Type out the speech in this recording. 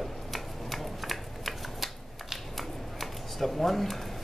Step one.